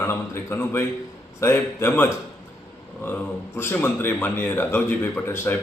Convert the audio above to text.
નાણામંત્રી કનુભાઈ સાહેબ તેમજ કૃષિમંત્રી માનનીય રાઘવજીભાઈ પટેલ સાહેબ.